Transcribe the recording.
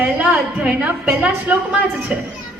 પહેલા અધ્યાયના પહેલા શ્લોકમાં જ છે.